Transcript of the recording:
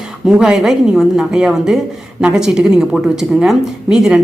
3000 ரூபாய்க்கு நீங்கள் வந்து நகையாக வந்து நகைச்சீட்டுக்கு நீங்கள் போட்டு வச்சுக்கோங்க. மீதி.